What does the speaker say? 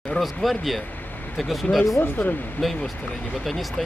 Росгвардия, это государство. На его стороне? На его стороне. Вот они стоят.